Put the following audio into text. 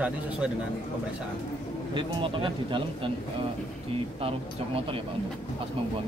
Saat ini sesuai dengan pemeriksaan. Jadi pemotongan di dalam dan ditaruh jok motor ya Pak untuk pas membuang.